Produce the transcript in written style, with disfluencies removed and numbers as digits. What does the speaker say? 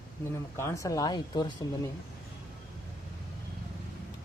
ನಿಮ್ಗೆ ಕಾಣಿಸಲ್ಲ, ಈಗ ತೋರಿಸ್ತೀನಿ ಬನ್ನಿ.